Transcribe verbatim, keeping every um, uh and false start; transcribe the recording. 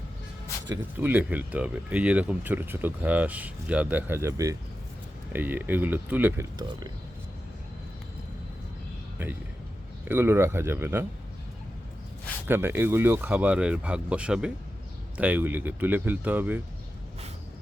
এটাকে তুলে ফেলতে হবে। এই যে এরকম ছোট ছোট ঘাস যা দেখা যাবে, এই যে এগুলো তুলে ফেলতে হবে। এই যে এগুলো রাখা যাবে না, কেন এগুলিও খাবারের ভাগ বসাবে, তাই এগুলিকে তুলে ফেলতে হবে।